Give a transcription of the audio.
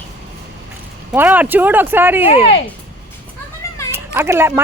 మోనా, అటు చూడు ఒకసారి అక్కడ.